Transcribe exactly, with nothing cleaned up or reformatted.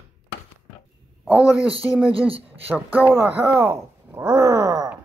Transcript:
All of you steam engines shall go to hell! Grrr.